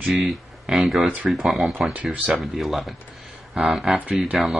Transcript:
and go to 3.1.2 7011. After you download